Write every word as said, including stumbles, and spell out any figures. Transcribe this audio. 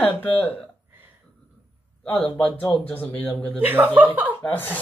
But I love my dog doesn't mean I'm gonna bloody. That's.